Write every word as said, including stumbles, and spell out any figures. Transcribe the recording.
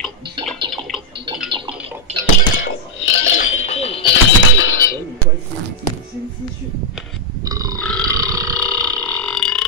和你关心最新资讯。